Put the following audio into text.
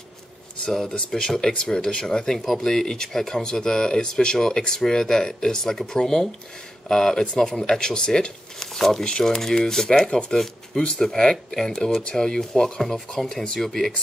So the special ExRare edition. I think probably each pack comes with a special ExRare that is like a promo. It's not from the actual set. So I'll be showing you the back of the booster pack, and it will tell you what kind of contents you'll be